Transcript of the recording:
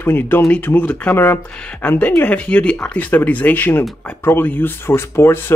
When you don't need to move the camera. And then you have here the active stabilization I probably used for sports.